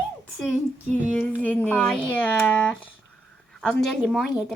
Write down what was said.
Çünkü yüzünü. Hayır. Az önce limon yedim.